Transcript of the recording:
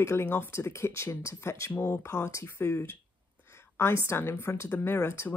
Wiggling off to the kitchen to fetch more party food. I stand in front of the mirror to